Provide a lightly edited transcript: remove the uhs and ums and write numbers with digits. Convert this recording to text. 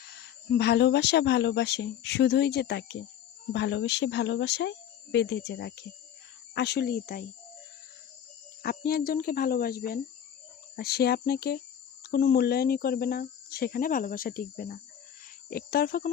ভালোবাসা ভালোবাসে শুধুই যে তাকে, ভালোবেসে ভালোবাসায় বেঁধে যে রাখে। আসলেই তাই। আপনি একজনকে ভালোবাসবেন আর সে আপনাকে কোনো মূল্যায়নই করবে না, সেখানে ভালোবাসা টিকবে না। একতরফা কোনো।